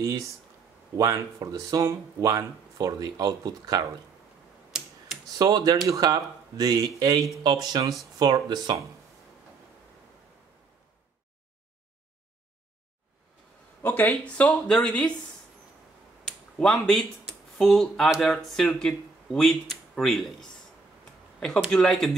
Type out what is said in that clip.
Is 1 for the sum, 1 for the output carry. So there you have the 8 options for the sum. Okay, so there it is. 1 bit full adder circuit with relays. I hope you liked.